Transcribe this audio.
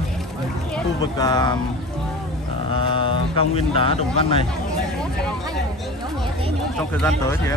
Khu vực cao nguyên đá Đồng Văn này. Trong thời gian tới thì